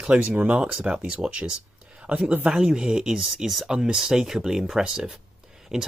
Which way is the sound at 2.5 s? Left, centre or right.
Centre.